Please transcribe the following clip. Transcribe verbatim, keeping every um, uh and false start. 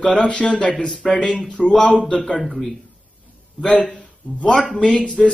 Corruption that is spreading throughout the country. Well, what makes this